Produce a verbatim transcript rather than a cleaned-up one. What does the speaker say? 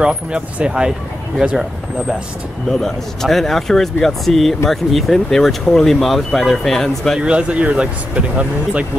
All coming up to say hi. You guys are the best. The best. And then afterwards we got to see Mark and Ethan. They were totally mobbed by their fans, but you realize that you're like spitting on me? It's like